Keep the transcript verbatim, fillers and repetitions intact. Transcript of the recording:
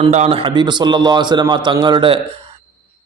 കൊണ്ടാണ് ഹബീബ് സല്ലല്ലാഹു അലൈഹി വസല്ലമ തങ്ങളുടെ.